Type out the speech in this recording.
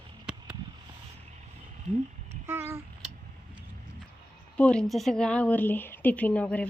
पोरींचं सगळं आवरले, टिफिन वगैरे.